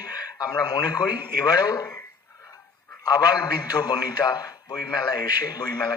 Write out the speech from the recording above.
আমরা মনে করি এবারেও আবাল বৃদ্ধ বনিতা বইমেলায় এসে বইমেলা।